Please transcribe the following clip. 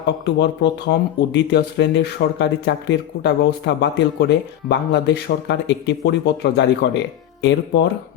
October প্রথম ও দ্বিতীয় শ্রেণীর সরকারি চাকরির কোটা ব্যবস্থা বাতিল করে বাংলাদেশ সরকার একটি পরিপত্র জারি করে। এরপর।